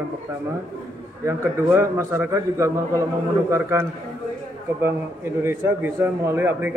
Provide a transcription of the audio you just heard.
Yang pertama. Yang kedua, masyarakat juga kalau mau menukarkan ke Bank Indonesia bisa melalui aplikasi.